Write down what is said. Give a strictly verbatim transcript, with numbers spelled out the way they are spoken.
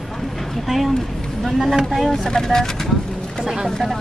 Kita yun. Doon na lang tayo sa banda. Saan?